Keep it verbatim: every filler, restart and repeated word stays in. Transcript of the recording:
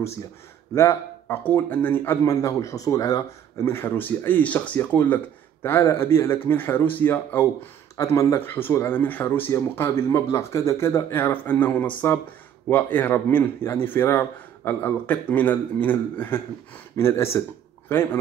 روسيا. لا أقول أنني أضمن له الحصول على المنحة الروسية. أي شخص يقول لك تعال أبيع لك منحة روسيا أو أضمن لك الحصول على منحة روسيا مقابل مبلغ كذا كذا، اعرف أنه نصاب واهرب منه، يعني فرار القط من ال من ال من الأسد. فاهم؟